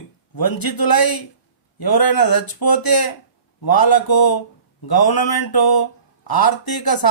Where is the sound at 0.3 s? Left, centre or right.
Left.